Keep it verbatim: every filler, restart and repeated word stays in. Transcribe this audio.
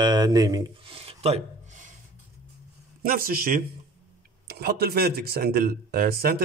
Naming. طيب، نفس الشيء، بحط ال vertex عند ال center.